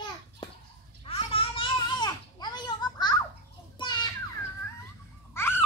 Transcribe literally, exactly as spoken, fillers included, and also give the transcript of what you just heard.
ไปไปไปไปอย่าไปอยู่กับเขา